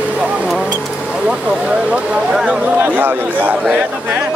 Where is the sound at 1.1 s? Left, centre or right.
Centre.